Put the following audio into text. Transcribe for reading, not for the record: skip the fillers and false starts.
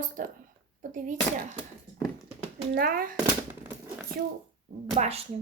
Просто подивіться на цю башню.